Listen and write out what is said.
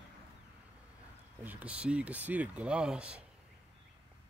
As you can see the glass.